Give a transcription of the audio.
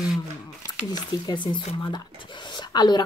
gli stickers, insomma, adatti. Allora,